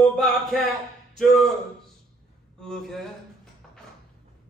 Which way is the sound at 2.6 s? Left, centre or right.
Centre.